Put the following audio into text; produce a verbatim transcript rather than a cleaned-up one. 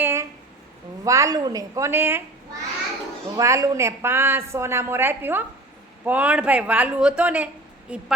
વાલુને. કોને? વાલુને પાંચ સોના મોર આપી હો. પણ ભાઈ, વાલુ હતો ને એ.